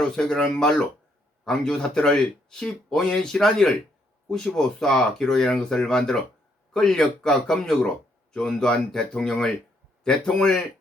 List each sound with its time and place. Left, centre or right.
0.0 s speech: centre